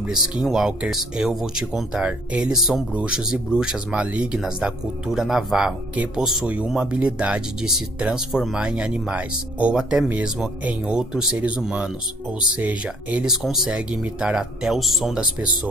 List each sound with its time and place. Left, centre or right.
0.1 s speech: centre
13.3 s speech: centre
15.1 s speech: centre